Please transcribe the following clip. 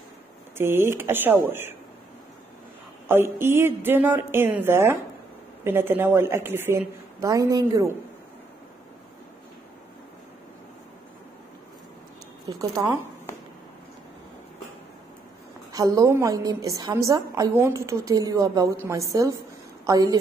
Take a shower. I eat dinner in the، بنتناول الأكل فين؟ Dining room. القطعة. Hello, my name is Hamza. I want to tell you about myself. I live.